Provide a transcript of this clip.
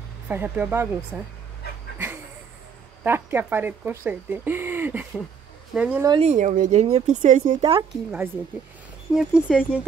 Faz a pior bagunça, né? Tá aqui a parede conchete. Não é minha Lolinha, meu Deus, minha princesinha tá aqui, mas gente. Minha princesinha.